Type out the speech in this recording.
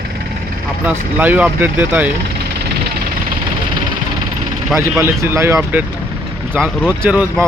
आपणास live update देत आहे. भाजीपाल्याची लाईव्ह अपडेट, रोजचे रोज भाव.